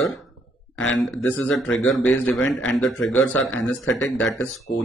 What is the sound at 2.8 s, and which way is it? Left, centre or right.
Speech, left.